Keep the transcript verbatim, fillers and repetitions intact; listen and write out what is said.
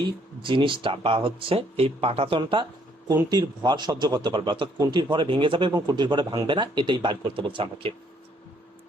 জিনিসটা বা হচ্ছে এই পাটাতনটা কোনটির ভর সহ্য করতে পারবে, অর্থাৎ কোনটির ভরে ভেঙে যাবে এবং কোনটির ভরে ভাঙবে না, এটাই বাইর করতে বলছে আমাকে।